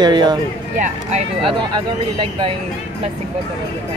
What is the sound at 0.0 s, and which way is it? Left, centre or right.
Speech, centre.